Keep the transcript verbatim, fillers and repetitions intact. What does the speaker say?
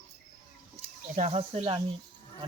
এটা হচ্ছিল আমি।